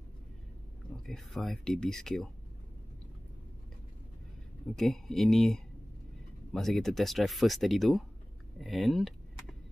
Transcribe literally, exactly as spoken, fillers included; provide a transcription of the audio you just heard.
Okay, five D B scale. Okay, ini masa kita test drive first tadi tu. And.